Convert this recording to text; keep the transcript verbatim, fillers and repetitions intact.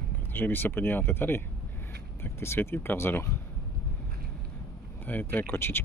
Protože když se podíváte tady, tak ty světýlka vzadu. Tady to je kočička.